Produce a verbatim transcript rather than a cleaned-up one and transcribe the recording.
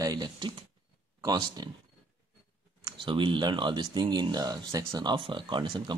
Dielectric constant. So we'll learn all these things in the section of uh, coordination compound.